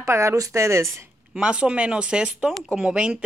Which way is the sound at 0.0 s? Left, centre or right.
Right.